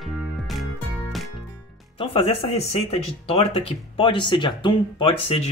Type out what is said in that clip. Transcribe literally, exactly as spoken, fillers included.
Então fazer essa receita de torta que pode ser de atum, pode ser de